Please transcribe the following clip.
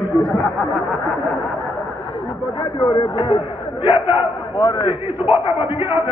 You go start. You forget the Ore bread. Yes, sir. It's what I begin ask.